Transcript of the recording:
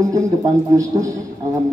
Depan Justus. Alhamdulillah.